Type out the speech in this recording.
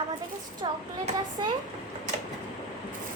আমাদের কাছে চকলেট আছে।